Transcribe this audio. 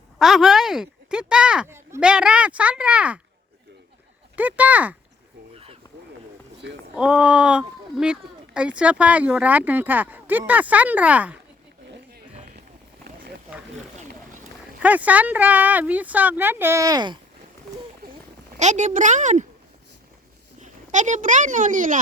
อ้าวเฮ้ย Titta เบราซันรา Titta โอ้มีไอเสื้อผ้าอยู่ร้านหนึ่งค่ะ Titta Sandra. Hej Sandra, vi saknar dig. Är det bra? Är det bra nu, lilla?